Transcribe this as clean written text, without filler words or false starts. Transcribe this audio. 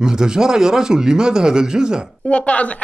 ماذا جرى يا رجل؟ لماذا هذا الجزع؟ وقعت.